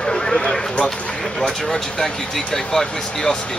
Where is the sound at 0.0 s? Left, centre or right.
Centre.